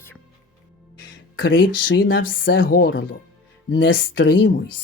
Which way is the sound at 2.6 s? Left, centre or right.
Left.